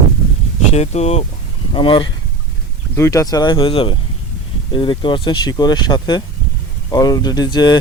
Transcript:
সেহেতু আমার দুইটা চারাই হয়ে যাবে। এই যে দেখতে পাচ্ছেন শিকড়ের সাথে অলরেডি যে